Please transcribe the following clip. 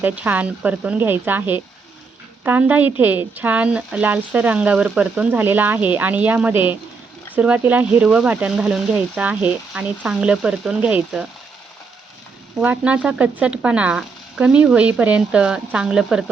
छान परतून घ्यायचं आहे. कांदा इथे छान लालसर रंगावर परतून झालेला आहे आणि यामध्ये सुरुवातीला हिरवं वाटण घालून घ्यायचं आहे आणि चांगलं परतून घ्यायचं. वाटणाचा कच्चटपणा कमी होईपर्यंत चांगलं परतून.